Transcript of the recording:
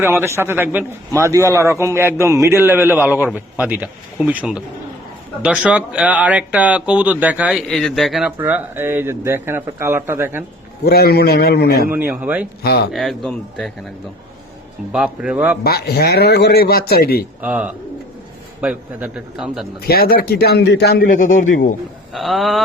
আমাদের সাথে থাকবেন। মাদিওয়ালা রকম একদম মিডল লেভেলে ভালো করবে মাদিটা, খুবই সুন্দর। দর্শক, আর একটা কবুতর দেখাই। এই যে দেখেন আপনারা, এই যে দেখেন আপনার কালারটা দেখেন, পুরো aluminium, aluminium. Aluminium, হ্যাঁ ভাই। হ্যাঁ। একদম দেখেন, একদম বাপ রে বাপ। বা হেয়ারের ঘরে বাচ্চা এটি। ভাই, ফেদারটা একটু টান দেন না। ফেদার কি টান দিলে তো দৌড় দিব।